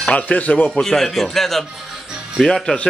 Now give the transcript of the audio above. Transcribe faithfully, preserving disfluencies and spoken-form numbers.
A sve se bo postavito. Bil tle, da Pijača se.